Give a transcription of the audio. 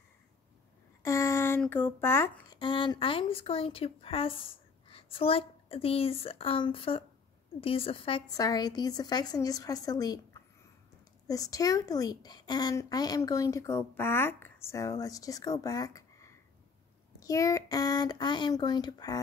And go back, and I'm just going to select these effects and just press delete. This too, delete. And I am going to go back, so let's just go back here, and I am going to press.